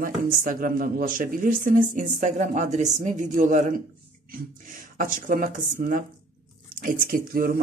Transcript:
Instagram'dan ulaşabilirsiniz. Instagram adresimi videoların açıklama kısmına etiketliyorum.